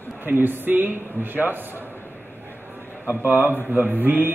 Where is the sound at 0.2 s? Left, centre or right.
Right.